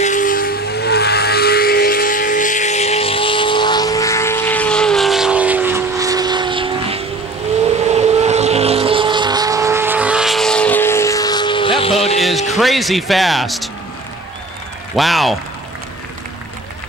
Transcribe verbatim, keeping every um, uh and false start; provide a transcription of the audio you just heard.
That boat is crazy fast. Wow.